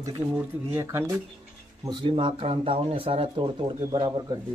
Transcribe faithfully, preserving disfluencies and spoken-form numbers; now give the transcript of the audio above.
बुद्ध की मूर्ति भी है खंडित, मुस्लिम आक्रांताओं ने सारा तोड़ तोड़ के बराबर कर दिया।